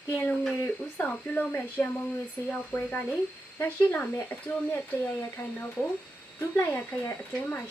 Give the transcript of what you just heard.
ကရင်လူငယ်တွေဦးဆောင်ပြုလုပ်မဲ့ရန်ပုံငွေဈေးရောင်းပွဲကနေရရှိလာမဲ့အကျိုးအမြတ်100ရာခိုင်နှုန်းကိုဒူးပလာယာခရိုင်အတွင်းမှာ